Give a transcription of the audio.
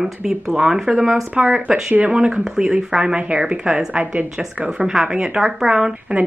To be blonde for the most part, but she didn't want to completely fry my hair because I did just go from having it dark brown and then